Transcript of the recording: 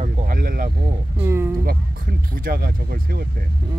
달래려고 누가 큰 부자가 저걸 세웠대.